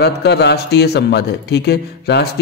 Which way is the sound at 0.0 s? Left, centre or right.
Left.